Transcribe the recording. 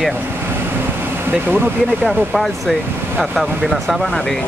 Viejo, de que uno tiene que arroparse hasta donde la sábana dé.